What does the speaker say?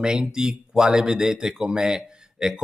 Momenti, quale vedete come